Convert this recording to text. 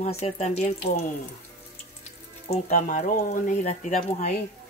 Vamos a hacer también con camarones y las tiramos ahí.